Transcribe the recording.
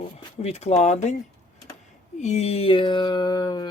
відкладень. І